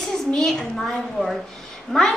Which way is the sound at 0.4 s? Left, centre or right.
Centre.